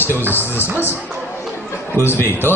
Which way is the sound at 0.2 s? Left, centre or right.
Right.